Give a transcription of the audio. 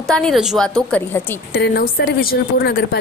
પોતાની રજૂઆતો કરી હતી. ત્યારે નવસારી વિજલપુર નગરપાલિકા.